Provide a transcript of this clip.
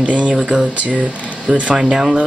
Then you would find download.